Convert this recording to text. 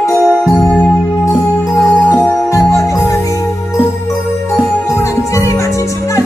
来保重家己，有两这里嘛，亲像咱。